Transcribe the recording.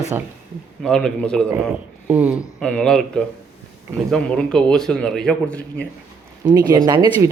Masala. Normal masala தானா? ம். ஆ, நல்லா இருக்கா. இன்னைக்கு தான் முருங்கக்காய் ஓசியில் நிறையா கொடுத்துருக்கீங்க. இன்றைக்கி என் தங்கச்சி வீட்டு.